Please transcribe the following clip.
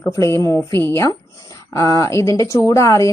Flame off ചെയ്യാം. ഇതിന്റെ ചൂടാറിയ.